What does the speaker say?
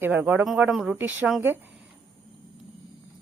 এবার গরম গরম রুটির সঙ্গে।